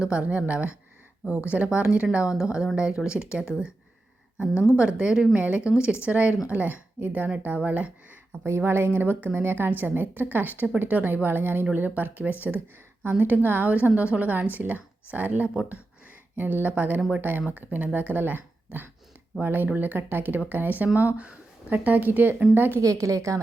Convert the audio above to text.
പറഞ്ഞു തരണ്ടാവേ. ഓക്ക് ചിലപ്പോൾ അറിഞ്ഞിട്ടുണ്ടാവുമെന്തോ, അതുകൊണ്ടായിരിക്കും അവൾ ചിരിക്കാത്തത്. അന്നങ്ങ് വെറുതെ ഒരു മേലേക്കങ്ങ് ചിരിച്ചറായിരുന്നു അല്ലേ. ഇതാണ് കേട്ടോ വള. അപ്പോൾ ഈ വള എങ്ങനെ വെക്കുന്നതെന്ന് ഞാൻ കാണിച്ചു തന്നെ. എത്ര കഷ്ടപ്പെട്ടിട്ട് പറഞ്ഞു ഈ വള ഞാൻ ഇതിന്റെ ഉള്ളിൽ പറക്കി വെച്ചത്. എന്നിട്ടും ആ ഒരു സന്തോഷം അവൾ കാണിച്ചില്ല. സാരല്ല, പോട്ട്, എല്ലാം പകരം പോയിട്ടാ നമുക്ക്. പിന്നെ എന്താക്കലല്ലേ. വള ഇതിന്റെ ഉള്ളിൽ കട്ടാക്കിയിട്ട് വെക്കാൻ ശേഷം കട്ടാക്കിയിട്ട് ഉണ്ടാക്കി കേക്കിലേക്കാണ്.